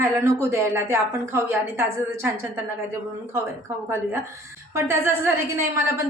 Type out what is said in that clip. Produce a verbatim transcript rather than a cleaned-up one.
खायला नको द्यायला, ते आपण खाऊया आणि ताजं ताजं छान छान त्यांना काहीतरी बनवून खाऊ खाऊ घालूया. पण त्याचं असं झालं की नाही, मला पण.